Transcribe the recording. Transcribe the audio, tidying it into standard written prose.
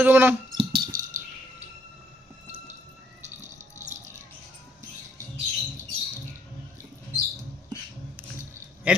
Come on.